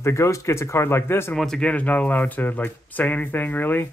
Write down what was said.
The ghost gets a card like this, and once again is not allowed to like say anything really.